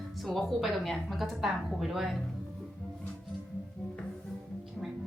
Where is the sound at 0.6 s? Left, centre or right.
Centre.